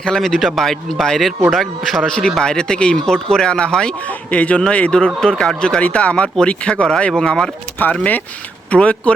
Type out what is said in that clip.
দেখালাম এই দুটো বাইরের প্রোডাক্ট সরাসরি বাইরে থেকে ইম্পোর্ট করে আনা হয়। এই জন্য এই দুটোর কার্যকারিতা আমার পরীক্ষা করা এবং আমার ফার্মে প্রয়োগ করে।